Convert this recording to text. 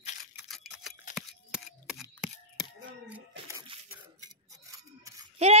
Hira.